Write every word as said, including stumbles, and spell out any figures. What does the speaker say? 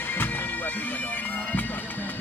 Many weapons like a uh,